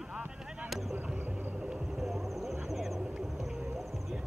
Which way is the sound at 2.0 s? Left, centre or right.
Centre.